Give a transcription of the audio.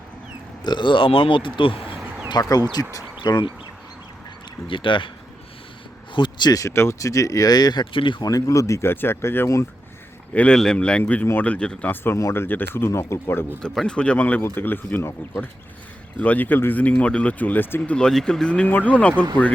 আমার মতে তো থাকা উচিত, কারণ যেটা হচ্ছে সেটা হচ্ছে যে এআই এর অ্যাকচুয়ালি অনেকগুলো দিক আছে। একটা যেমন LLM, language model, যেটা ট্রান্সফার মডেল, যেটা শুধু নকল করে বলতে পারেন, সোজা বাংলায় বলতে গেলে শুধু নকল করে। লজিক্যাল রিজনিং মডেলও চলে এসছে, কিন্তু লজিক্যাল রিজনিং মডেলও নকল করে।